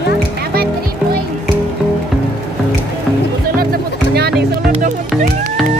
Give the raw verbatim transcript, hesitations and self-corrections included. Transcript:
Dapat three points. Sulod na po. Ngani, sulod na po.